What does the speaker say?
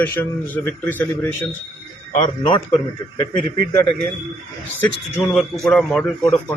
Victory celebrations are not permitted. Let me repeat that again. 6th June వరకు కూడా model code of